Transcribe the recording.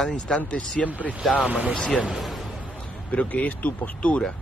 Cada instante siempre está amaneciendo, pero que es tu postura.